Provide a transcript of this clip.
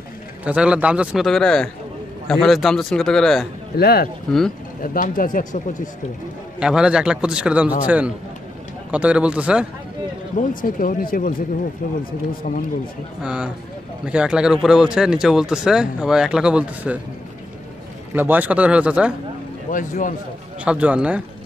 চাচাগুলোর দাম চাচ্ছেন কত করে? অ্যাভারেজ দাম চাচ্ছেন কত করে? দাম চাচ্ছে 125 করে। অ্যাভারেজ 1,25,000 করে দাম চাচ্ছেন। কত করে বলতেছে? বলছে কেউ নিচে বলছে, কেউ উপরে বলছে, কেউ সমান বলছে। নাকি 1 লাখের উপরে বলছে, নিচেও বলতেছে, আবার 1 লাখও বলতেছে। বয়স কত করে হলো চাচা? বয়স জোয়ান সব। সব জোয়ান না?